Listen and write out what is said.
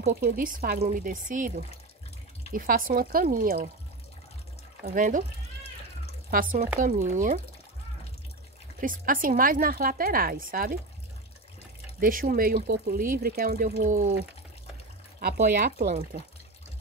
Um pouquinho de esfagno umedecido e faço uma caminha, ó. Tá vendo? Faço uma caminha, assim, mais nas laterais, sabe? Deixo o meio um pouco livre, que é onde eu vou apoiar a planta.